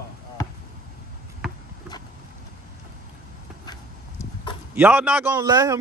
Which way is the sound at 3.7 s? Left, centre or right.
Centre.